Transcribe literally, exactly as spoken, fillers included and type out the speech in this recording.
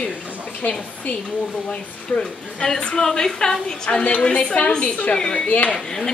Became a theme all the way through. And it's well they found each other. And then when they so found each other at the end.